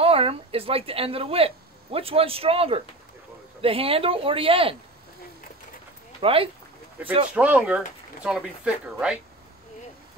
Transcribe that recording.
Arm is like the end of the whip. Which one's stronger? The handle or the end? Right? If it's stronger, it's going to be thicker, right? Yeah.